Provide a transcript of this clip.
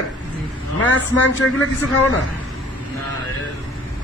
মাছ মাংস এগুলো কিছু খাও না? না।